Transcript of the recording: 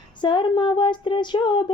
ચર્મ વસ્ત્ર શોભે.